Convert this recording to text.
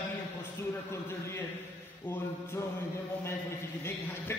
Postura kontrolliert und so in dem Moment, wo ich die Gelegenheit